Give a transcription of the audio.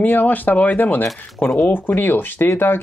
み合わせた場合でもね、この往復利用していただけ